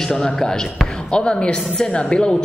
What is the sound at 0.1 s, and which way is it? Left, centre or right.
A woman's voice, centre.